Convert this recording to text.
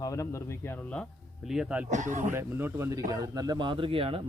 ഭവനം നിർമ്മിക്കാനുള്ള വലിയ താല്പര്യത്തോടുകൂടെ മുന്നോട്ട് വന്നിരിക്കുകയാണ്. ഒരു നല്ല മാതൃകയാണ്.